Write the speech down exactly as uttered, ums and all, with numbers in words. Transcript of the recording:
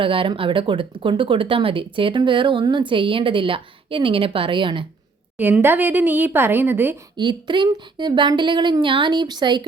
പ്രകാരം അവിടെ കൊടു കൊണ്ടു കൊടുത്താൽ മതി, ചേട്ടൻ വേറെ ഒന്നും ചെയ്യേണ്ടതില്ല എന്നിങ്ങനെ പറയുകയാണ്. എന്താ വേദി നീ ഈ പറയുന്നത്? ഇത്രയും ബണ്ടിലുകൾ ഞാൻ ഈ സൈക്കിൾ